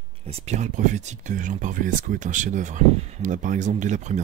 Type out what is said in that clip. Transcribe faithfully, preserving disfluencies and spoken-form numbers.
La spirale prophétique de Jean Parvulesco est un chef-d'œuvre. On a par exemple dès la première